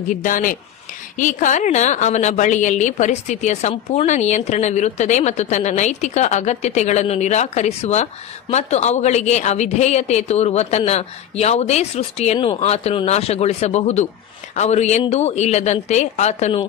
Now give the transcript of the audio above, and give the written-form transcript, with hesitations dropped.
ಆಗಿದ್ದಾನೆ. ಈ ಕಾರಣ ಅವನ ಬಳಿಯಲ್ಲಿ ಪರಿಸ್ಥಿತಿಯ ಸಂಪೂರ್ಣ ನಿಯಂತ್ರಣವಿರುತ್ತದೆ ಮತ್ತು ತನ್ನ ನೈತಿಕ ಅಗತ್ಯತೆಗಳನ್ನು ನಿರಾಕರಿಸುವ ಮತ್ತು ಅವುಗಳಿಗೆ ಅವಿಧೇಯತೆ ತೋರುವ ತನ್ನ ಯಾವುದೇ ಸೃಷ್ಟಿಯನ್ನು ಆತನು ನಾಶಗೊಳಿಸಬಹುದು. ಅವರು ಎಂದೂ ಇಲ್ಲದಂತೆ ಆತನು.